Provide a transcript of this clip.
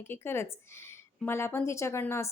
की खरंच मला पण तिच्याकडनं असं.